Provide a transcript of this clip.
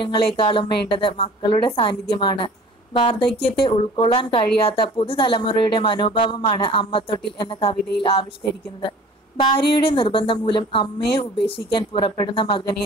ങ്ങളെക്കാളും വേണ്ടത് മക്കളുടെ സാന്നിധ്യമാണ്. വാർദ്ധക്യത്തെ ഉൾക്കൊള്ളാൻ കഴിയാത്ത പുതുതലമുറയുടെ മനോഭാവമാണ് അമ്മത്തൊട്ടിൽ എന്ന കവിതയിൽ ആവിഷ്കരിക്കുന്നത്. ഭാര്യയുടെ നിർബന്ധം മൂലം അമ്മയെ ഉപേക്ഷിക്കാൻ പുറപ്പെടുന്ന മകനെ.